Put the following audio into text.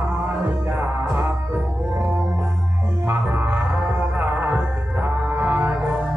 จากตู มหาราชิกาย